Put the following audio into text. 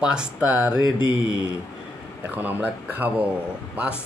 Pasta ready, এখন আমরা খাবো।